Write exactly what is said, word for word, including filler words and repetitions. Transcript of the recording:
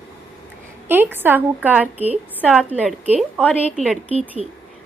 एक साहूकार के सात लड़के और एक लड़की थी।